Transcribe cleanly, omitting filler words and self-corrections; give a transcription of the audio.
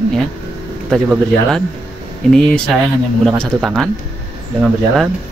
Ya. Kita coba berjalan. Ini saya hanya menggunakan satu tangan dengan berjalan.